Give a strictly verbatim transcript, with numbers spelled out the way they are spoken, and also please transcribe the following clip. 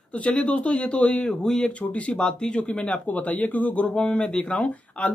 तो चलिए दोस्तों, ये तो हुई एक छोटी सी बात थी जो कि मैंने आपको बताई है, क्योंकि ग्रुपों में मैं देख रहा हूँ आलू।